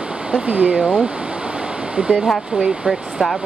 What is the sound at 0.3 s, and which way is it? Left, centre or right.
Speech, right.